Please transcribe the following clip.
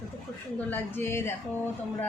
তো খুব সুন্দর লাগছে, দেখো তোমরা।